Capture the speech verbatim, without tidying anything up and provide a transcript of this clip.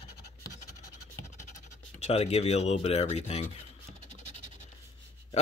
Try to give you a little bit of everything.